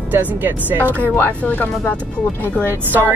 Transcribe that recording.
Doesn't get sick. Okay, well, I feel like I'm about to pull a piglet. Sorry.